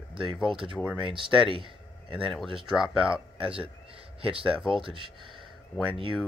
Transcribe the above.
The voltage will remain steady, and then it will just drop out as it hits that voltage. When you